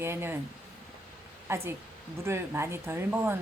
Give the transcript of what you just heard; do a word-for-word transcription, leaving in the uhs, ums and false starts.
얘는 아직 물을 많이 덜 먹은.